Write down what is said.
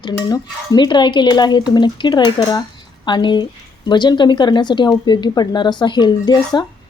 मैत्रिणींनो, मी ट्राय केलेला आहे, तुम्ही नक्की ट्राय करा आणि वजन कमी करण्यासाठी हा उपयोगी पडणार असा हेल्दी असा.